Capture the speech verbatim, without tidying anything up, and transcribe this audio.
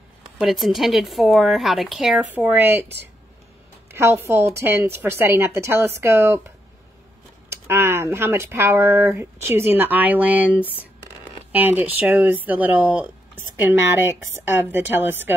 What it's intended for, how to care for it, helpful tints for setting up the telescope, um, how much power, choosing the eye lens, and it shows the little schematics of the telescope.